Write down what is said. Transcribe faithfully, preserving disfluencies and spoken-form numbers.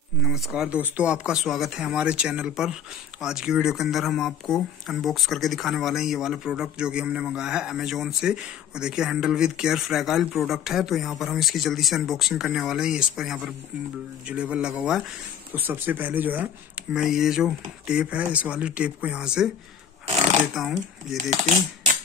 नमस्कार दोस्तों, आपका स्वागत है हमारे चैनल पर। आज की वीडियो के अंदर हम आपको अनबॉक्स करके दिखाने वाले हैं ये वाला प्रोडक्ट जो कि हमने मंगाया है अमेज़न से। और देखिए, handle with care fragile product है। तो यहाँ पर हम इसकी जल्दी से अनबॉक्सिंग करने वाले हैं। इस पर यहाँ पर जो लेबल लगा हुआ है। तो सबसे पहले जो है मैं ये जो टेप है, इस वाली टेप को यहाँ से हटा देता हूँ। ये देखिए।